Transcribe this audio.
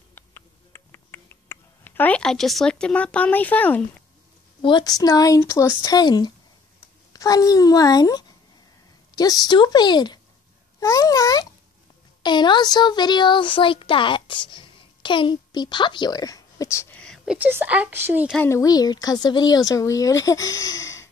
Alright, I just looked them up on my phone. What's 9 plus 10? 21. You're stupid. No, I'm not. And also videos like that can be popular, which is actually kind of weird because the videos are weird.